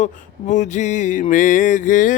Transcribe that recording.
বুঝি মেঘে।